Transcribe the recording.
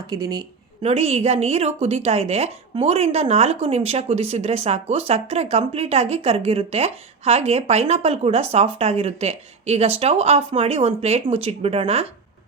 ಹಾಕಿದ್ದೀನಿ. ನೋಡಿ, ಈಗ ನೀರು ಕುದೀತಾ ಇದೆ. 3ರಿಂದ 4 ನಿಮಿಷ ಕುದಿಸಿದ್ರೆ ಸಾಕು, ಸಕ್ಕರೆ ಕಂಪ್ಲೀಟಾಗಿ ಕರಗಿರುತ್ತೆ. ಹಾಗೆ ಪೈನಾಪಲ್ ಕೂಡ ಸಾಫ್ಟ್ ಆಗಿರುತ್ತೆ. ಈಗ ಸ್ಟವ್ ಆಫ್ ಮಾಡಿ ಒಂದು ಪ್ಲೇಟ್ ಮುಚ್ಚಿಟ್ಬಿಡೋಣ.